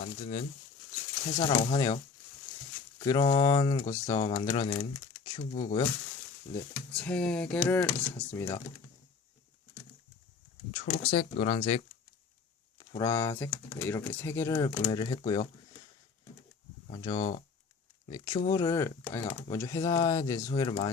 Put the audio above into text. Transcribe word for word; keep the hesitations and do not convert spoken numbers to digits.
만드는 회사라고 하네요. 그런 곳에서 만들어낸 큐브고요. 네, 세 개를 샀습니다. 초록색, 노란색, 보라색, 네, 이렇게 세 개를 구매를 했고요. 먼저 네, 큐브를 아니 먼저 회사에 대해서 소개를 많이.